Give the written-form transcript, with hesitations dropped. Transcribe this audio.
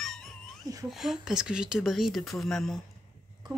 Il faut quoi? Parce que je te bride, pauvre maman.